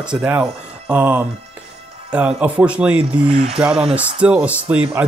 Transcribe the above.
It out. Unfortunately, the Groudon is still asleep. I